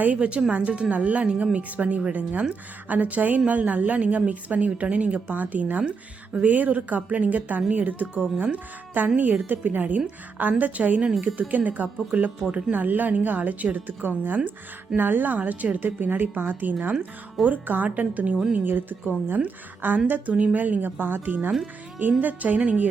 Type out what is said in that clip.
கை வச்சு மஞ்சள் தூள் நல்லா நீங்கள் மிக்ஸ் பண்ணி விடுங்க. அந்த செயின் மேலே நல்லா நீங்கள் மிக்ஸ் பண்ணி விட்டோன்னே நீங்கள் பார்த்தீங்கன்னா வேறொரு கப்பில் நீங்கள் தண்ணி எடுத்துக்கோங்க. தண்ணி எடுத்த பின்னாடி அந்த செயினை நீங்கள் தூக்கி அந்த கப்புக்குள்ளே போட்டுட்டு நல்லா நீங்கள் அழைச்சி எடுத்துக்கோங்க. நல்லா அழைச்சி எடுத்த பின்னாடி பார்த்தீங்கன்னா ஒரு காட்டன் துணி ஒன்று நீங்கள் எடுத்துக்கோங்க. அந்த துணி மேல் நீங்கள் பார்த்தீங்கன்னா இந்த செயினை நீங்கள்